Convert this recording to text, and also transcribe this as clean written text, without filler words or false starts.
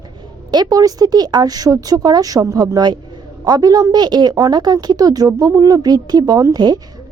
এ পরিস্থিতি আর সহ্য করা সম্ভব নয়। অবিলম্বে এ অনাকাঙ্ক্ষিত দ্রব্যমূল্য বৃদ্ধি বন্ধে।